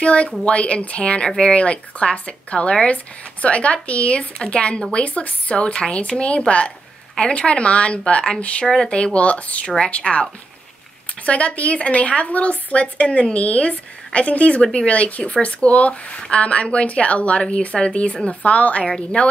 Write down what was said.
Feel like white and tan are very like classic colors. So I got these. Again, the waist looks so tiny to me, but I haven't tried them on, but I'm sure that they will stretch out. So I got these, and they have little slits in the knees. I think these would be really cute for school. I'm going to get a lot of use out of these in the fall. I already know.